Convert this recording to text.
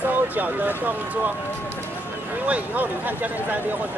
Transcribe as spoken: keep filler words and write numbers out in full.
收脚的动作，因为以后你看教练在溜或者。